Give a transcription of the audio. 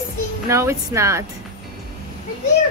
No, it's not.